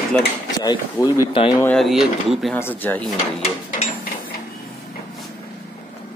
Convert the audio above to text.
मतलब चाहे कोई भी टाइम हो यार, ये धूप यहाँ से जा ही नहीं रही है।